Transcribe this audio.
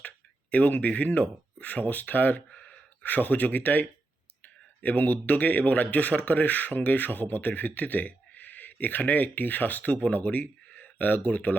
এবং বিভিন্ন সংস্থার সহযোগিতায় এবং উদ্যোগে এবং রাজ্য সরকারের সঙ্গে সহমতের ভিত্তিতে এখানে একটি স্বাস্থ্য উপনগরী গড়ে তোলা।